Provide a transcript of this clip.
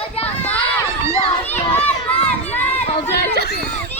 Olcay.